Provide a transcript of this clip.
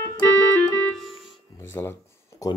Més de la.